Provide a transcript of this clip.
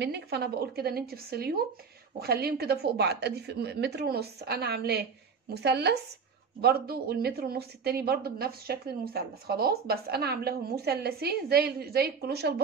منك، فأنا بقول كده ان انت افصليهم وخليهم كده فوق بعض. ادي متر ونص أنا عاملاه مثلث برضو، والمتر ونص التاني برضو بنفس شكل المثلث. خلاص، بس أنا عاملاهم مثلثين زي الكلوشه.